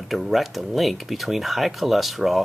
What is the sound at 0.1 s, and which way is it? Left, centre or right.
Speech, centre.